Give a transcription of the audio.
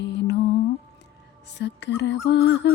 சக்கரவாக.